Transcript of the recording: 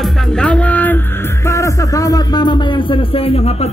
Tanglawan para sa bawat mamamayang San Joseño hapag.